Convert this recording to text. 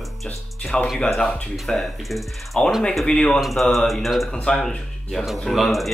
Just to help you guys out, to be fair, because I want to make a video on the, you know, the consignment Yeah, in London.